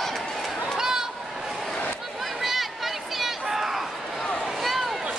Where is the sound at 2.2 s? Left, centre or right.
Centre.